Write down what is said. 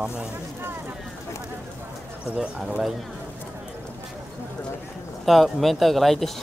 មហើយទៅអាកន្លែងតើមិនមែនទៅកន្លែងទេស។